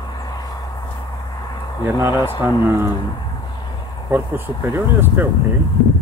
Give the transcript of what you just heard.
Iernarea asta în corpul superior este ok.